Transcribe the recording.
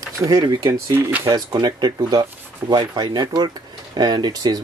So here we can see it has connected to the Wi-Fi network and it says